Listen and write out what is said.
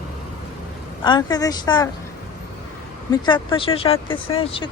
Arkadaşlar, Mithatpaşa Caddesi'ne çıktık.